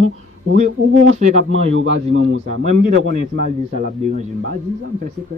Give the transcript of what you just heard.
Ou gon sè k ap manje ou pa di manman w sa. Mwen m gentan konnen si m al di l sa l ap deranje l. M pa di l sa, m fè sekrè.